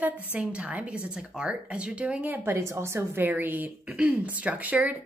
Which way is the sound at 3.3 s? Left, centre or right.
Right.